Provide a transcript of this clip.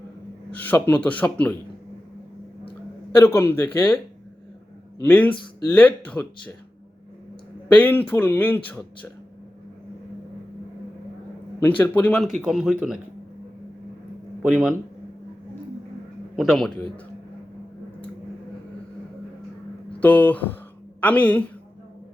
স্বপ্ন তো স্বপ্নই। এরকম দেখে মিন্স লেট হচ্ছে, পেইনফুল মিন্স হচ্ছে। মিন্সের পরিমাণ কি কম হইতো নাকি? পরিমাণ মোটামুটি হইতো। তো আমি।